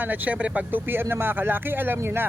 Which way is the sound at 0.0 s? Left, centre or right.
Right.